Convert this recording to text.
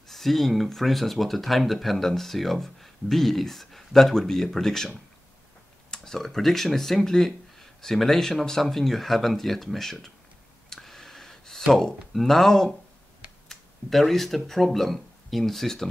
Seeing, for instance, what the time dependency of B is, that would be a prediction. So a prediction is simply simulation of something you haven't yet measured. So now there is the problem in system.